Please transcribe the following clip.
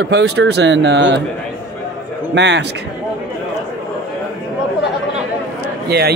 Posters and mask. Yeah.